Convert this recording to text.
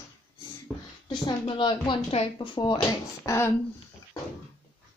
December, like one day before it's.